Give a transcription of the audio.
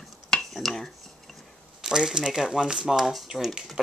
in there. Or you can make it one small drink. But